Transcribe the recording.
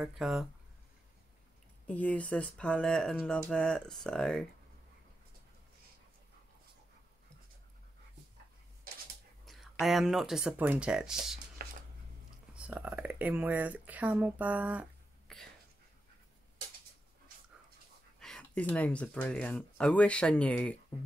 Erica use this palette and love it, so I am not disappointed. So in with Camelback. These names are brilliant. I wish I knew.